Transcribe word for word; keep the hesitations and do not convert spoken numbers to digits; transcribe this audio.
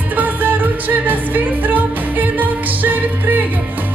Заручене з вітром, інакше відкрию.